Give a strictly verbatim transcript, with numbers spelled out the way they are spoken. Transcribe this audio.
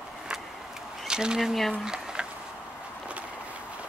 Yum, yum, yum.